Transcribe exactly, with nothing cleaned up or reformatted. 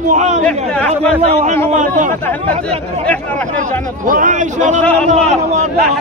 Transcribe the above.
معاوية رضي الله عنه وأرضاه. فتح المسجد إحنا راح نرجع ندخل وعائشة رضي الله عنها وأرضاها.